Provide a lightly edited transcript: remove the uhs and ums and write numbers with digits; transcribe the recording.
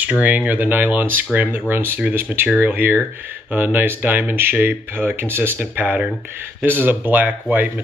String or the nylon scrim that runs through this material here. Nice diamond shape, consistent pattern. This is a black white.